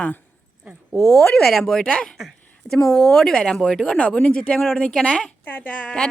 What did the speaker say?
ഓടി വരാൻ പോയിട്ടേ അച്ഛമ്മ, ഓടി വരാൻ പോയിട്ട് കണ്ടോ പൊന്നും ചിറ്റയും കൂടെ അവിടെ നിൽക്കണേ. ടാറ്റാ.